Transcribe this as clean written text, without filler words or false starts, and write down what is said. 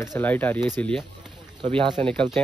से लाइट आ रही है इसीलिए। तो अभी यहाँ से निकलते हैं।